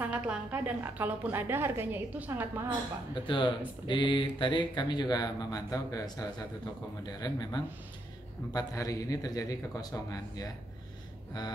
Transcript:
Sangat langka dan kalaupun ada harganya itu sangat mahal, Pak. Betul. Tadi kami juga memantau ke salah satu toko modern, memang 4 hari ini terjadi kekosongan ya.